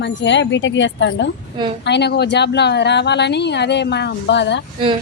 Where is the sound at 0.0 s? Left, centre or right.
Left.